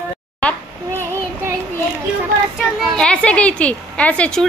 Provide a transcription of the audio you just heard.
आप ऐसे गई थी, ऐसे चूड़ी।